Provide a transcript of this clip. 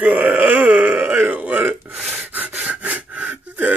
God, I don't want to.